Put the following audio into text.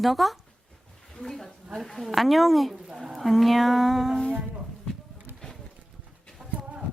지나가? 안녕해. 안녕.